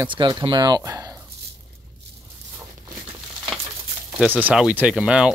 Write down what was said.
It's got to come out. This is how we take them out.